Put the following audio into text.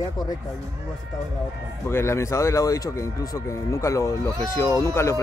Correcta y no aceptado en la otra. Porque el administrador del lago ha dicho que incluso que nunca lo ofreció, nunca le ofreció.